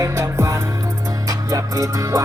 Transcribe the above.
ดังฝัน อย่าผิดหวัง